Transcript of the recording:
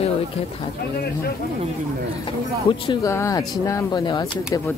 이렇게 다 줘요. 고추가 지난번에 왔을 때보다.